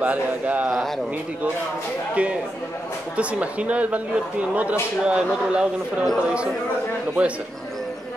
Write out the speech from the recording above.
Bares acá, míticos. Que ¿usted se imagina el Bar Liberty en otra ciudad, en otro lado que no fuera Valparaíso? No puede ser.